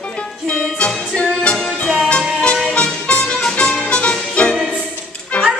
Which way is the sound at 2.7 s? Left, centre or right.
Left.